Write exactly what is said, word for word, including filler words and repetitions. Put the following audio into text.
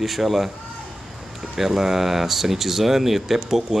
Deixo ela, ela sanitizando e até pouco.